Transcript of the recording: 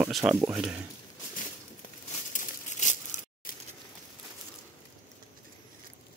Sa bo hi de.